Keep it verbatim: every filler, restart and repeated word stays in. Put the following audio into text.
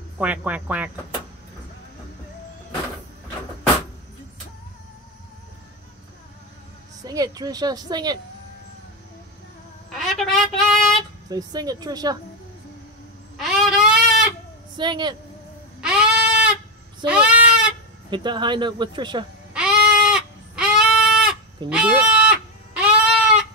Quack, quack, quack. Sing it, Trisha, sing it. Say, sing it, Trisha. Sing it. Sing it. Hit that high note with Trisha. Can you do it?